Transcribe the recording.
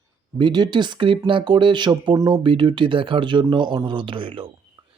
ভিডিওটি স্কিপ না করে সম্পূর্ণ ভিডিওটি দেখার জন্য অনুরোধ রইল।